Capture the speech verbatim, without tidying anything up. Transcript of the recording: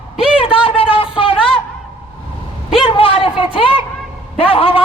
Bir darbeden sonra bir muhalefeti derhal.